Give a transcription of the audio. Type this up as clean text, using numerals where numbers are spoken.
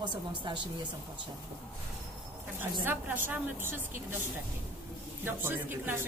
Osobom starszym nie są potrzebne. Także zapraszamy wszystkich do szczepień. Do wszystkich naszych.